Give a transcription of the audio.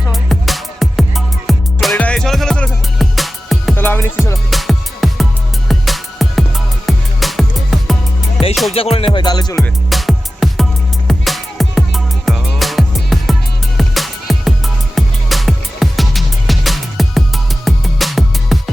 চল, এটা এই চলো চলো চলো চলো চলো, আমি নিচ্ছি, চলো। এই সজ্জা করে নে ভাই, তাহলে চলবে।